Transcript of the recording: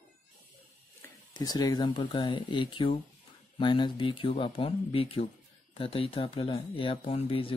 तिसरं एक्झाम्पल काय आहे? A cube minus b cube upon b cube. तर आता इथं आपल्याला ए अपॉन बी is.